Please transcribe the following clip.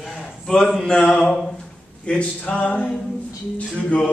But now it's time to go.